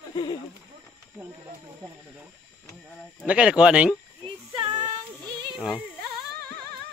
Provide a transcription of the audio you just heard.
Nakay nakuha neng? Isang Oh.